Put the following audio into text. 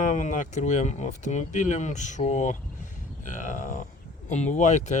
Вона керує автомобілем, що омивайка.